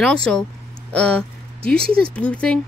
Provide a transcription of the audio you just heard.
And also, do you see this blue thing?